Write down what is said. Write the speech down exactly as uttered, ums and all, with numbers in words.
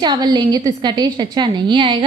चावल लेंगे तो इसका टेस्ट अच्छा नहीं आएगा।